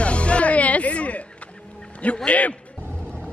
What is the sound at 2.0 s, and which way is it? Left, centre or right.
Music, left.